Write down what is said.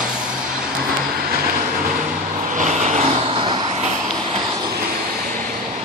(no speech)